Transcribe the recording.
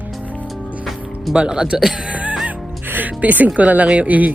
Bala ka dyan. Tiisin ko na lang yung ihi.